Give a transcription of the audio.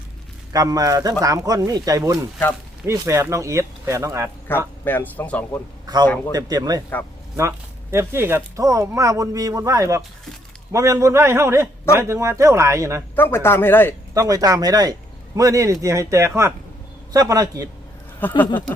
กำมาทั้งสามคนมีใจบุญ ครับ มีแฝดน้องอีทแฝดน้องอัด ครับแมนทั้งสองคน เข้า สามคน เต็มๆเลย ครับ เนาะ FC ก็โทรมาวนวีวนไหวบอกบ่แม่นวนไหวเฮาเด้หมายถึงว่าเที่ยวหลายอยู่นะ ต้องไปตามให้ได้ ต้องไปตามให้ได้เมื่อนี้นี่สิให้แตกฮอดฌาปนกิจ